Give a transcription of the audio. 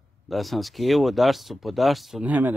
Da sam skivo dašcu po dašcu, ne mene.